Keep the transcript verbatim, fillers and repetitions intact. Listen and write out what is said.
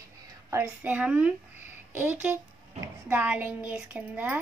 और इससे हम एक एक डालेंगे इसके अंदर।